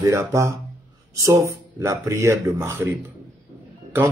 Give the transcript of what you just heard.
Verra pas, sauf la prière de Maghrib. Quand